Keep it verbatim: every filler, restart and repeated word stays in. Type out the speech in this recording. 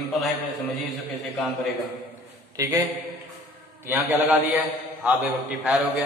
Simple है, पहले समझिए इसे कैसे काम करेगा, ठीक है। तो यहाँ क्या लगा दिया है, half wave rectifier हो गया।